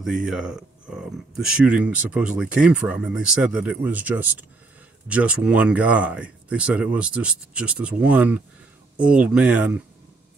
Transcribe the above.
The shooting supposedly came from, and they said that it was just one guy. They said it was just this one old man.